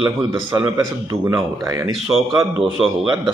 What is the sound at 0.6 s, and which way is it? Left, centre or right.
Speech, centre.